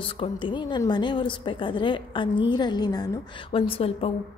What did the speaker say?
ಒರೆಸ್ಕೊತೀನಿ. ನಾನು ಮನೆ ಒರೆಸ್ಬೇಕಾದ್ರೆ ಆ ನೀರಲ್ಲಿ ನಾನು ಒಂದು ಸ್ವಲ್ಪ ಉಪ್ಪು.